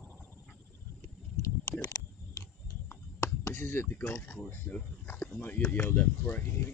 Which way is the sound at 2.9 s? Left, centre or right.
Left.